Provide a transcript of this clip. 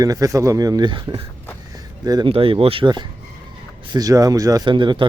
Nefes alamıyorum diyor. Dedim dayı boş ver. Sıcağı mıcağı sen dedim.